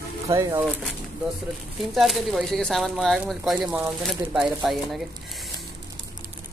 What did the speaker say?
खै अब दोस्रो 3-4 चोटि भइसक्यो सामान मगाएको, मैले कहिले मगाउँदैन, फेरि बाहिर पाइएन कि।